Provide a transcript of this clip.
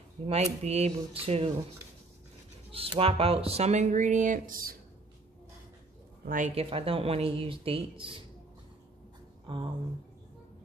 You might be able to swap out some ingredients. Like if I don't want to use dates.